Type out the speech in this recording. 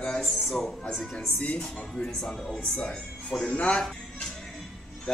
Guys, so as you can see, my grill is on the outside. For the knot,